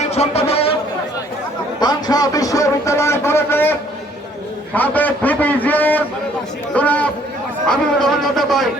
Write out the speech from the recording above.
সম্পাদক, পাংশা বিশ্ববিদ্যালয় কলেজের সাবেক ভিপি জনাব হাবিবুর রহমান ভাই।